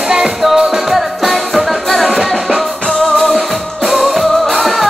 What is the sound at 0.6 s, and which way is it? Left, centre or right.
Music, centre.